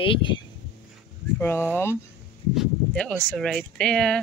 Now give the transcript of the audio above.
From they're also right there.